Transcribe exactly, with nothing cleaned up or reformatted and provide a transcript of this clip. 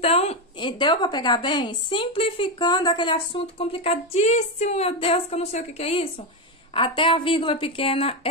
Então, deu pra pegar bem? Simplificando aquele assunto complicadíssimo, meu Deus, que eu não sei o que que é isso. Até a vírgula pequena.